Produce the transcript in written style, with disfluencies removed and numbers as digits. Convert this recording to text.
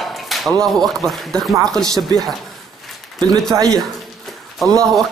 الله أكبر، دك معاقل الشبيحة بالمدفعية. الله أكبر.